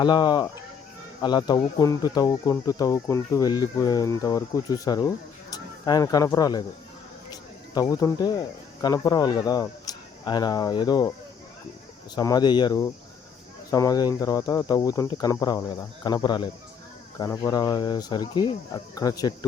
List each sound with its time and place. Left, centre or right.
0.0 s speech: centre
7.7 s speech: centre
12.1 s speech: centre